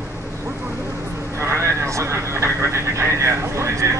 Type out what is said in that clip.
К сожалению, вынуждены прекратить учения в связи.